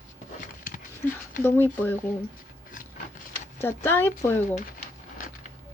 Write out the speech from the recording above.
너무 이뻐요, 이거. 진짜 짱 이뻐요, 이거.